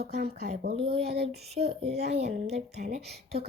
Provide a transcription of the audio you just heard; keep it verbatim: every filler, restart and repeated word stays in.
Tokam kayboluyor ya da düşüyor. O yüzden yanımda bir tane toka.